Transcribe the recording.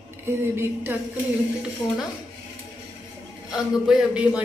இது இப்படி டக்குன்னு இழுத்துட்டு போனால் அங்கே போய் அப்படியே.